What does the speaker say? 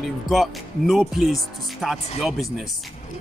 You've got no place to start your business.